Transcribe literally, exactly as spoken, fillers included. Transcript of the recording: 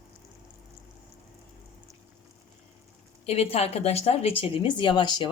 Evet arkadaşlar, reçelimiz yavaş yavaş.